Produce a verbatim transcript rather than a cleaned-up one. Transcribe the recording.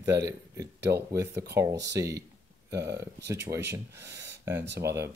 That it, it dealt with the Coral Sea uh, situation and some other.